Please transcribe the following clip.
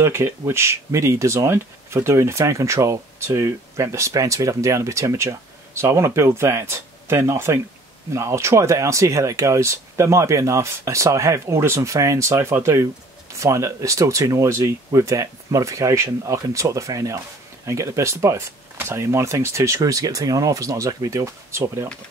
Circuit which Middy designed for doing the fan control to ramp the fan speed up and down with temperature. So I want to build that. Then I think, you know, I'll try that out, see how that goes. That might be enough. So I have ordered some fans, so if I do find that it's still too noisy with that modification, I can sort the fan out and get the best of both. It's only minor things, two screws to get the thing on and off. It's not exactly a big deal. Swap it out.